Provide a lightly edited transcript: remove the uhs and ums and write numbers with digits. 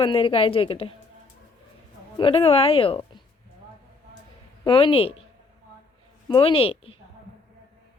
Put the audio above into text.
വന്നൊരു കാര്യം ചോദിക്കട്ടെ, ഇങ്ങോട്ടൊന്ന് വായോ മോനെ? മോനെ.